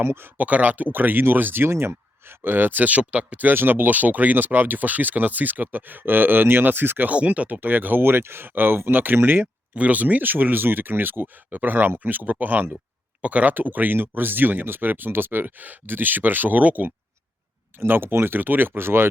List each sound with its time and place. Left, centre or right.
0.0 s speech: right
0.3 s speech: right
0.9 s speech: right
1.7 s speech: right
2.4 s speech: right
7.1 s speech: right
9.7 s speech: right
17.7 s speech: right
18.3 s speech: right